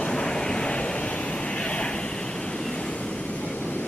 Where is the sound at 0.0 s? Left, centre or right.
Centre.